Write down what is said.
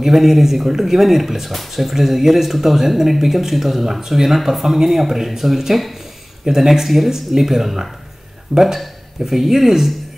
Given year is equal to given year plus 1. So if it is a year is 2000, then it becomes 2001. So we are not performing any operation. So we'll check if the next year is leap year or not. But if a year is